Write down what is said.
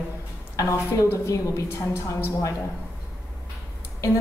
and our field of view will be 10 times wider. In the